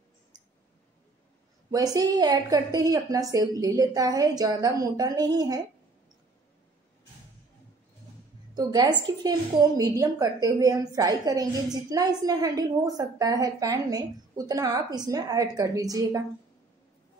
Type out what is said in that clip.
वैसे ही ऐड करते ही अपना शेप ले लेता है, ज़्यादा मोटा नहीं है। तो गैस की फ्लेम को मीडियम करते हुए हम फ्राई करेंगे। जितना इसमें हैंडल हो सकता है पैन में उतना आप इसमें ऐड कर लीजिएगा।